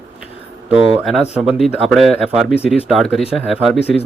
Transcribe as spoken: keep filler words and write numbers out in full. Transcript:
તો એના સંબંધિત આપણે એફઆરબી સિરીઝ સ્ટાર્ટ કરી છે. એફઆરબી સિરીઝ.